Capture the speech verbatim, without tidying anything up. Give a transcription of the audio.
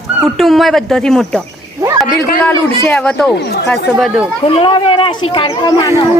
કુટુંબમાં બધોથી મોટો. અબીલ ગુલાલ ઉડશે હવે તો ખાસ બધો. ખુલ્લો વેરાશી કાર્યક્રમ.